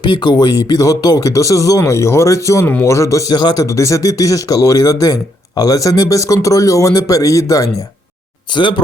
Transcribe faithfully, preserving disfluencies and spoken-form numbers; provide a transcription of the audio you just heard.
Пікової підготовки до сезону його раціон може досягати до десяти тисяч калорій на день, але це не безконтрольоване переїдання. Це